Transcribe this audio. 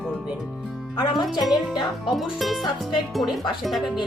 করবেন। আর আমার চ্যানেলটা অবশ্যই সাবস্ক্রাইব করে পাশে থাকা বেল